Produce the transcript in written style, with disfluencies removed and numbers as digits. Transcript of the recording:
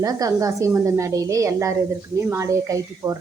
கங்கா சீமந்த மேடையிலே எல்லார் எதிர்க்குமே மாலையை கழட்டி போடுறாங்க.